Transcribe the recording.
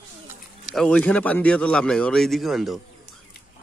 আর ওইখানে পানি দিয়ে তো লাভ নাই, ওর এইদিকে পানি দাও।